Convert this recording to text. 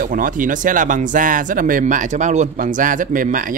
Của nó thì nó sẽ là bằng da rất là mềm mại cho bác luôn, bằng da rất mềm mại nhé.